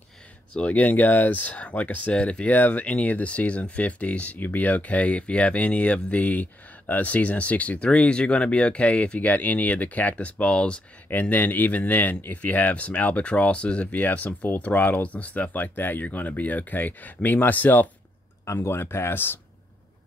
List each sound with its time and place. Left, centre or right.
0.6 s speech: left
11.1 s speech: left
18.4 s speech: left